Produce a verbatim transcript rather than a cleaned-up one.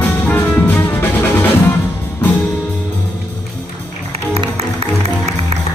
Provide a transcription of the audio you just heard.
(no speech)